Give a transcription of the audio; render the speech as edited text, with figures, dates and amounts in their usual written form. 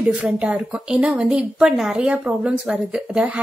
டிஃப்ரெண்ட்டாக இருக்கும். ஏன்னா வந்து இப்போ நிறையா ப்ராப்ளம்ஸ் வருது. அதாவது